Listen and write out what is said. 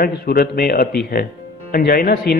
की सूरत में आती है। अंजाइना सीने।